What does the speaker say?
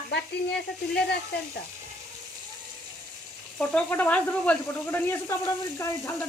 বাটি নিয়ে এসে তুলে রাখ তেলটা। পটল কটা ভাজ দেবো বলছে, পটল কটা নিয়ে এসে তারপরে আমি গায়ে ঝালটা।